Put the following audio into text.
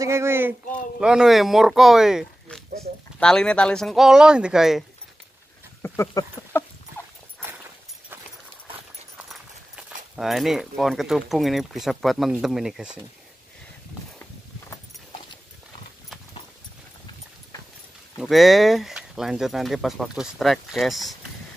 Kuwi. Lho kuwi murka kuwi. Taline tali sengkolo sing digawe. Nah, ini pohon kecubung ini bisa buat mendem ini guys ini. Oke, lanjut nanti pas waktu strike guys.